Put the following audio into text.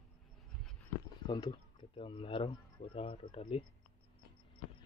ଦେଖନ୍ତୁ କେତେ ଅନ୍ଧାର ପୁରା ଟୋଟାଲି।